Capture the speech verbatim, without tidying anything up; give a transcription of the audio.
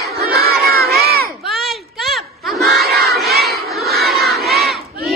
हमारा है। World cup हमारा है, हमारा है।